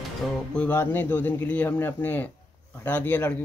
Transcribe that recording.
तो कोई बात नहीं, 2 दिन के लिए हमने अपने हटा दिया लड़की।